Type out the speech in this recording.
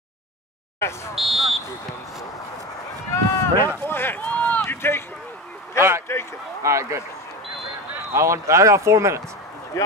Yes. No, go ahead. You take it. All right. Take it. All right, good. I got 4 minutes.